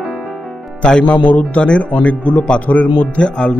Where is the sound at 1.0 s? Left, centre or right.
Left.